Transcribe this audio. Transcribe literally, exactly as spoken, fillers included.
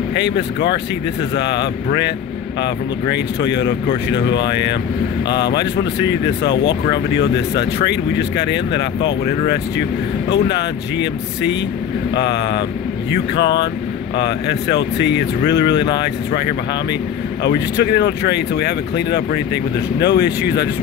Hey, Miss Garcia, this is uh, Brent uh, from LaGrange Toyota. Of course, you know who I am. Um, I just want to see this uh, walk around video of this uh, trade we just got in that I thought would interest you. oh nine G M C uh, Yukon uh, S L T. It's really, really nice. It's right here behind me. Uh, we just took it in on trade, so we haven't cleaned it up or anything, but there's no issues. I just